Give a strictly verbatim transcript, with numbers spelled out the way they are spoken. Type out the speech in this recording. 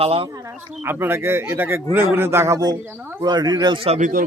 আপনারাকে এটাকে ঘুরে ঘুরে দেখাবো পুরো ডিটেলস ভিতর।